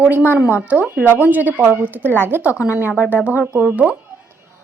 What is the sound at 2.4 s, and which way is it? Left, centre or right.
Speech, right.